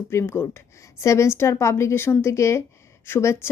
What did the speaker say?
Supreme Court. Seven Star Publication থেকে শুভেচ্ছা।